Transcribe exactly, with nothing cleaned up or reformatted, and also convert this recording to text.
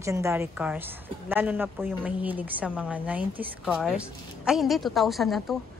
Legendary cars. Lalo na po yung mahilig sa mga nineties cars. Ay, hindi. two thousand na to.